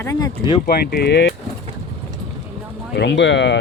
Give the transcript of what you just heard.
View point ரொம்ப.